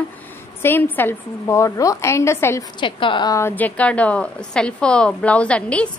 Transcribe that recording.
Same self border and self jacquard self blouse అండి.